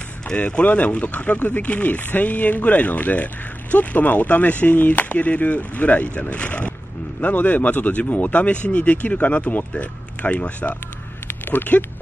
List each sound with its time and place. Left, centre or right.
0.3 s speech: centre